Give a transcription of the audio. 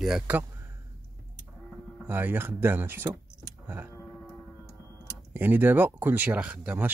هكا ها هي خدامه، شفتوا؟ ها يعني دابا كلشي راه خدام. ها.